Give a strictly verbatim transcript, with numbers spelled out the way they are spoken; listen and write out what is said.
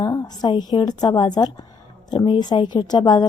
सायखेडचा बाजार. तर मी सायखेडच्या बाजार.